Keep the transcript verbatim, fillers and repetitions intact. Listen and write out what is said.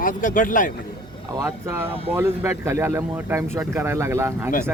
आज का घडला आहे म्हणजे? अहो, आजचा बॉलच बॅट खाली आल्यामुळे टाइम शॉट करायला लागला आणि.